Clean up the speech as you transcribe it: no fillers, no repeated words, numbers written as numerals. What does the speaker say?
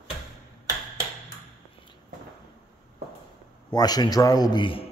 Wash and dry will be